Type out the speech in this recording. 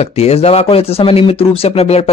सकती है। इस दवा को लेते समय नियमित रूप से अपने ब्लड